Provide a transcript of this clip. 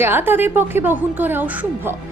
যা তাদের পক্ষে বহন করা অসম্ভব।